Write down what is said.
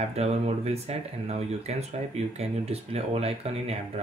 App drawer mode will set, and now you can swipe, you can display all icon in app drawer.